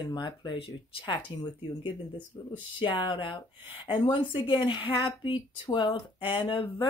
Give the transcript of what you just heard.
My pleasure chatting with you and giving this little shout out. And once again, happy 12th anniversary.